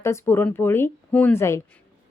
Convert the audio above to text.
पुरणपोळी होऊन जाईल.